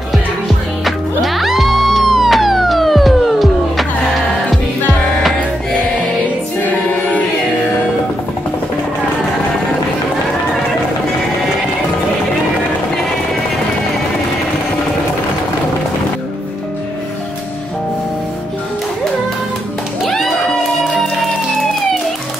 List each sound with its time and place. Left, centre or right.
0.8 s music: centre
6.6 s music: left
20.0 s music: centre